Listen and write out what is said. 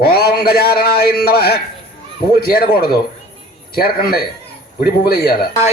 ఓం గజాననాయ నమః. పువ్వులు చేరకూడదు, చేరకండి, విడి పువ్వులు వేయాలి.